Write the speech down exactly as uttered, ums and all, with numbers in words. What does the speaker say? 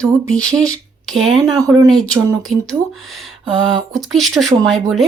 বিশেষ জ্ঞান আহরণের জন্য কিন্তু উৎকৃষ্ট সময় বলে।